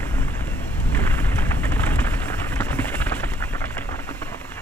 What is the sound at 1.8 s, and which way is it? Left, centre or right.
Rain, centre.